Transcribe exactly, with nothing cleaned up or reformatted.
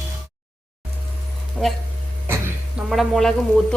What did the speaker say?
അങ്ങനെ നമ്മുടെ മുളക് മൂത്ത്.